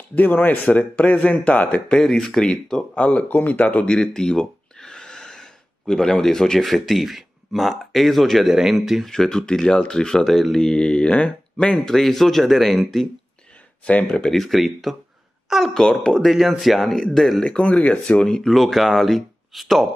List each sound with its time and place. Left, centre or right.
0.1 s speech: left
2.0 s speech: centre; by 3.9 s left
3.9 s speech: centre
9.1 s speech: centre
11.7 s speech: centre
14.0 s speech: centre
14.4 s speech: centre
15.7 s speech: centre
17.5 s speech: left
18.0 s speech: centre